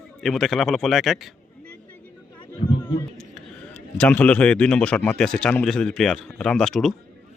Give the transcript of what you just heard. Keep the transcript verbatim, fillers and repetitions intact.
এই মুহূর্তে খেলা ফলাফল এক এক। জামথলের হয়ে দুই নম্বর শট মারতে আসে চার নম্বর জার্সির প্লেয়ার রামদাস টুডু।